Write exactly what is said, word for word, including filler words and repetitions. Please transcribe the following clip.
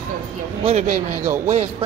Where did Batman go? Where's